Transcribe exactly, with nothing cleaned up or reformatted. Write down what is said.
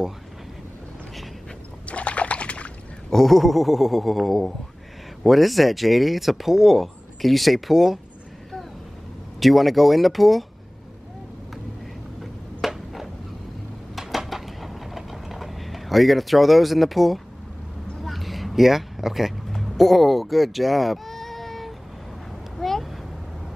Oh, what is that, J D? It's a pool. Can you say pool? Do you want to go in the pool? Are you gonna throw those in the pool? Yeah? Okay. Oh, good job.